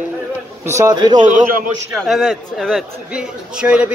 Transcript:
Misafiri oldum. Hocam hoş geldin. Evet. Bir şöyle bir